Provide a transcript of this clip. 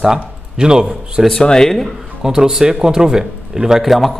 Tá? De novo, seleciona ele, Ctrl C, Ctrl V. Ele vai criar uma